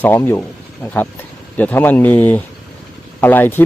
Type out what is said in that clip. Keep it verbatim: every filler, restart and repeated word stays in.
ซ้อมอยู่นะครับ เดี๋ยวถ้ามันมี อะไรที่